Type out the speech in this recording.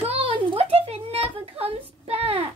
Gone! What if it never comes back?